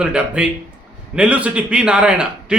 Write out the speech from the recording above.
70, Nellore city P Narayana.